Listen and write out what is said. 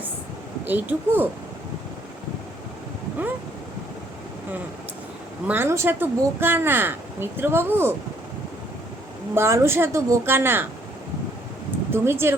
এইটুকু। হুম হুম। মানুষ এত বোকা না মিত্রবাবু, মানুষ এত বোকা না। তুমি যে।